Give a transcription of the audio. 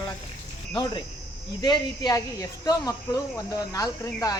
ನೋಡ್ರಿ, ಇದೇ ರೀತಿಯಾಗಿ ಎಷ್ಟೋ ಮಕ್ಕಳು ಒಂದು 4ರಿಂದ